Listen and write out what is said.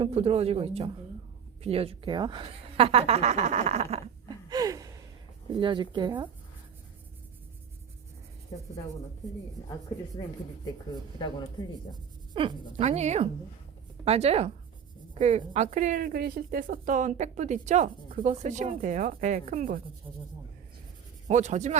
좀 부드러워지고 있죠. 빌려줄게요. 빌려줄게요. 저 붓하고는 아크릴 선생님 그릴 때 그 붓하고는 틀리죠? 응, 아니에요. 맞아요. 그 아크릴 그리실 때 썼던 백붓 있죠? 그거 쓰시면 돼요. 네, 큰 붓. 젖어서 안 되지. 젖으면.